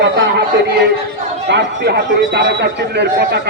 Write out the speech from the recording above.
হাতে নিয়ে কাস্তি হাতুড়ি তারকা চিহ্নের পতাকা।